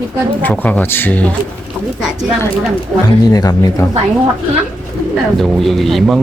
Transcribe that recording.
조카같이 박닌에 갑니다. 근데 여기 2만.